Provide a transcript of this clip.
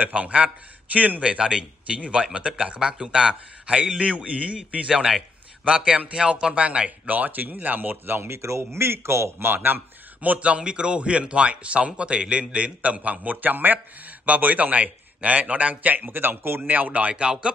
Phòng hát chuyên về gia đình. Chính vì vậy mà tất cả các bác chúng ta hãy lưu ý video này. Và kèm theo con vang này đó chính là một dòng micro Mico M5, một dòng micro huyền thoại, sóng có thể lên đến tầm khoảng 100 m. Và với dòng này, đấy, nó đang chạy một cái dòng côn neo đòi cao cấp.